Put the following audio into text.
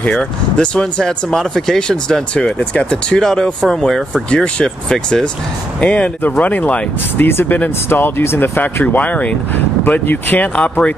Here. This one's had some modifications done to it. It's got the 2.0 firmware for gearshift fixes and the running lights. These have been installed using the factory wiring, but you can't operate